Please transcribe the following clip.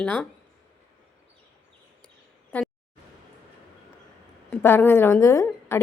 பாருங்கள், இதில் வந்து.